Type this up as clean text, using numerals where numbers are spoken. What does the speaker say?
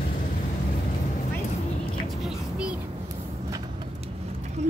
I just need to catch my speed.